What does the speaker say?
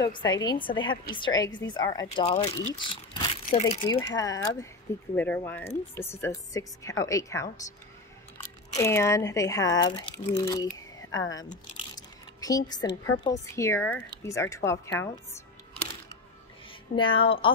So exciting. So they have Easter eggs. These are $1 each. So they do have the glitter ones. This is a 8 count. And they have the pinks and purples here. These are 12 counts. Now,